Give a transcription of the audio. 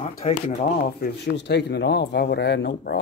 Not taking it off. If she was taking it off, I would have had no problem.